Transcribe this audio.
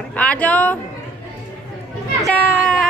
आ जाओ।